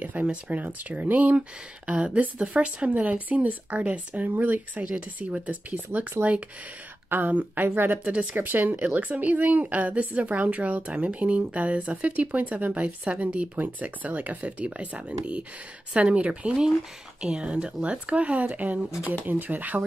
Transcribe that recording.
If I mispronounced your name. This is the first time that I've seen this artist, and I'm really excited to see what this piece looks like. I read up the description. It looks amazing. This is a Roundrill diamond painting that is a 50.7 by 70.6, so like a 50 by 70 centimeter painting. And let's go ahead and get into it. How